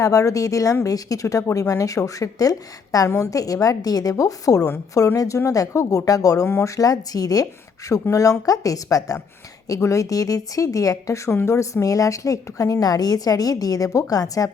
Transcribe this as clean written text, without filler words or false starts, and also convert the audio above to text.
আবারও দিয়ে দিলাম বেশ কিছুটা পরিমাণে সর্ষের তেল। তার মধ্যে এবার দিয়ে দেব ফোড়ন। ফোড়নের জন্য দেখো গোটা গরম মশলা, জিরে, শুকনো লঙ্কা, তেজপাতা এগুলোই দিয়ে দিচ্ছি। দিয়ে একটা সুন্দর স্মেল আসলে একটুখানি নাড়িয়ে চাড়িয়ে দিয়ে দেবো কাঁচা।